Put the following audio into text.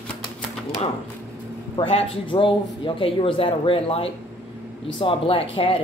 Wow. Perhaps you drove, okay, you was at a red light. You saw a black cat.